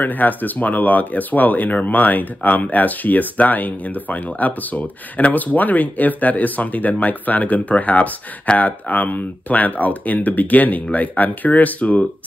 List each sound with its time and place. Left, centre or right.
0.0 s speech: left